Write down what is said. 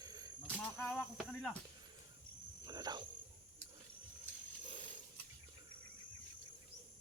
Magmakaawa ko sa kanila. Ano daw?